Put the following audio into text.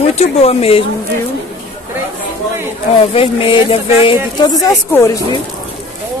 Muito boa mesmo, viu? Ó, vermelha, verde, todas as cores, viu?